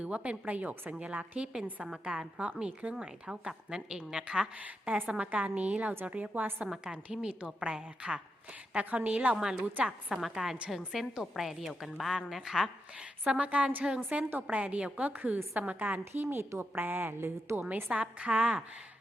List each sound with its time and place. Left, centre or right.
0.0 s a woman's voice: right
6.7 s a woman's voice: centre
9.3 s a woman's voice: centre
10.1 s a woman's voice: centre
13.0 s a woman's voice: centre
16.1 s a woman's voice: right
17.7 s a woman's voice: right